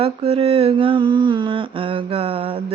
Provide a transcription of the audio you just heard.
ٹھاکر اگم اگادھ۔